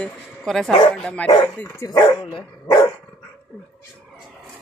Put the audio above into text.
കുറേ സ്ഥലമുണ്ട്, മറ്റേടത്ത് ഇച്ചിരി സ്ഥലമുള്ളൂ.